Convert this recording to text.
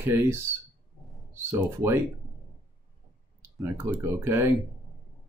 Case, self-weight, and I click OK.